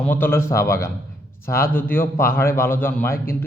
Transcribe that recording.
সমতলের চা বাগান। চা যদিও পাহাড়ে ভালো জন্মায়, কিন্তু।